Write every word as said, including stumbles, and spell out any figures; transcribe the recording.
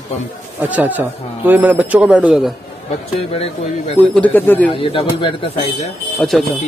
Pump. अच्छा अच्छा, हाँ। तो ये मेरे बच्चों का बेड हो जाता है, बच्चे बड़े कोई भी बैठ सकता है कोई कोई दिक्कत नहीं इसमें। हाँ, होती है। ये डबल बेड का साइज है, अच्छा अच्छा।